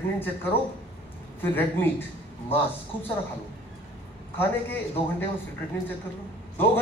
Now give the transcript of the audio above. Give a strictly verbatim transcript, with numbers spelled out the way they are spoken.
Check करो, फिर red meat, मांस खूब सारा खा लो। खाने के दो घंटे बाद फिर क्रिएटिनिन चेक कर लो। दो।